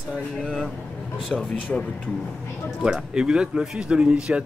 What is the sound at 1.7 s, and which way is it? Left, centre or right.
Speech, centre.